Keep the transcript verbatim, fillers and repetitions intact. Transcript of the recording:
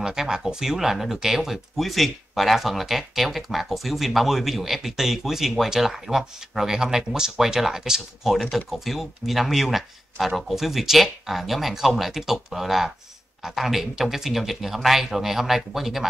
Là các mã cổ phiếu là nó được kéo về cuối phiên và đa phần là các kéo các mã cổ phiếu vê en ba mươi, ví dụ ép pê tê cuối phiên quay trở lại đúng không? Rồi ngày hôm nay cũng có sự quay trở lại cái sự phục hồi đến từ cổ phiếu Vinamilk nè, à, rồi cổ phiếu Vietjet, à, nhóm hàng không lại tiếp tục rồi là à, tăng điểm trong cái phiên giao dịch ngày hôm nay. Rồi ngày hôm nay cũng có những cái mã.